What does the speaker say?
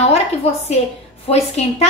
Na hora que você for esquentar